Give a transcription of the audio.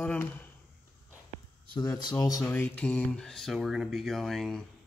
Bottom. So that's also 18. So we're going to be going